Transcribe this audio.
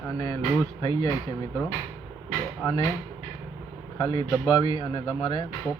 અને લૂઝ થઈ જાય છે મિત્રો. તો આને ખાલી દબાવી અને તમારે.